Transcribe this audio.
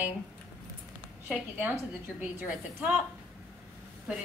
Shake it down so that your beads are at the top. Put it